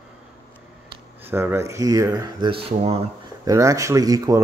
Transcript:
So right here, this one, they're actually equal.